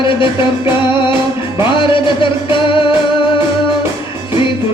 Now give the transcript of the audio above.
ഭാരത സർക്കാർ, ഭാരത സർക്കാർ. ശ്രീ.